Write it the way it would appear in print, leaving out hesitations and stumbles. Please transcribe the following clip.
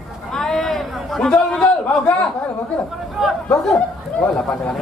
Muncul, muncul, Boga. Boga. Wah, lah pandangannya.